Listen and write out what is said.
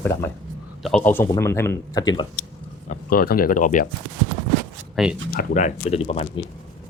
ไปดัดใหม่จะเอาทรงผมให้มันชัดเจนก่อน ก็ช่างใหญ่ก็จะออกแบบ ให้พัดหูได้ก็จะอยู่ประมาณนี้